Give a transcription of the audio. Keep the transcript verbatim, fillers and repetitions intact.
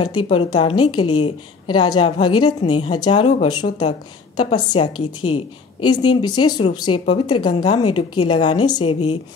धरती पर उतारने के लिए राजा भगीरथ ने हजारों वर्षों तक तपस्या की थी। इस दिन विशेष रूप से पवित्र गंगा में डुबकी लगाने से भी।